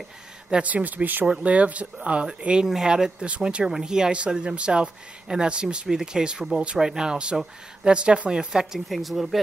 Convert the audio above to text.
That seems to be short-lived. Aiden had it this winter when he isolated himself, and that seems to be the case for Bolts right now. So that's definitely affecting things a little bit.